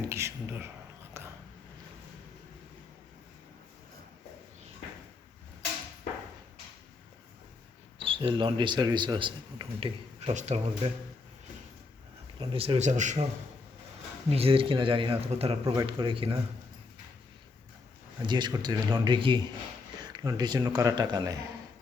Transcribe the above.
কি সুন্দর আঁকা। সে লন্ড্রি সার্ভিসও আছে মোটামুটি সস্তার মধ্যে। লন্ড্রি সার্ভিস অবশ্য নিজেদের কিনা জানি না, অথবা তারা প্রোভাইড করে কিনা জিজ্ঞেস করতে হবে। লন্ড্রি কি, লন্ড্রির জন্য কারা টাকা নেয়?